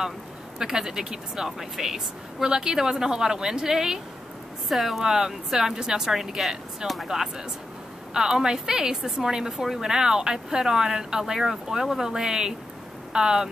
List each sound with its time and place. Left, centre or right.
0.6 s speech: centre